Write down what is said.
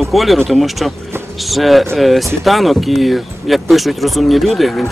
Кольору, тому що ще світанок і, як пишуть розумні люди в